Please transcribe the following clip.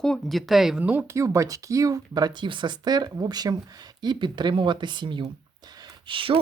Дітей, внуків, батьків, братів, сестер, в общем, і підтримувати сім'ю. Що